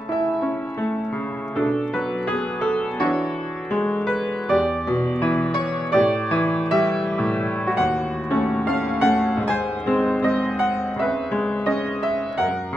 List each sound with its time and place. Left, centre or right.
2.6 s music: left
4.1 s music: centre
5.2 s music: left
5.5 s music: centre
6.3 s music: left
8.3 s music: centre
9.0 s music: centre
9.9 s music: left
11.3 s music: centre